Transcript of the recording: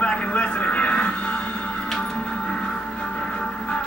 Back and listen again.